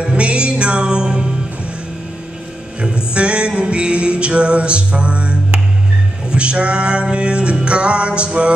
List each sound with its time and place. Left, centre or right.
0.0 s music: right
2.8 s music: right